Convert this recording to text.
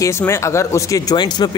Case में अगर उसके जॉइंट्स में।